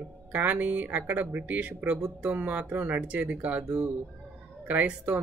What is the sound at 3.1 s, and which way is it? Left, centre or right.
Speech, right.